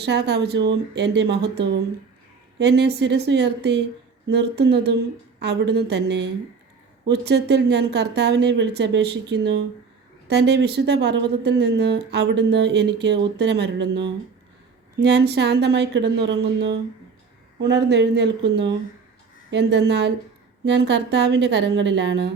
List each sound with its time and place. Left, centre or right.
0.0 s speech: right
15.0 s speech: right